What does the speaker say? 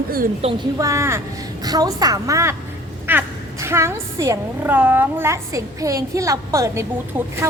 อื่นตรงที่ว่าเขาสามารถอัดทั้งเสียงร้องและเสียงเพลงที่เราเปิดในบลูทูธเข้า